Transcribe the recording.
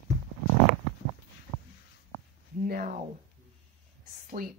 Now. Sleep.